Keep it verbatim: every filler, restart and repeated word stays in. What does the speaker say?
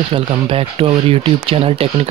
Welcome back to our YouTube channel Technical.